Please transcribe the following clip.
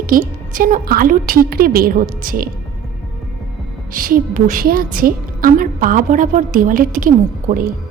থেকে যেন আলো ঠিকরে বের হচ্ছে। সে বসে আছে আমার পা বরাবর দেওয়ালের দিকে মুখ করে।